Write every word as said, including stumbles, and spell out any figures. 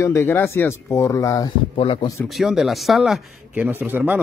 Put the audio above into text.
De gracias por la, por la construcción de la sala que nuestros hermanos.